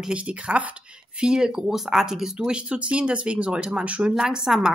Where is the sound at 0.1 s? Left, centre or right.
Right.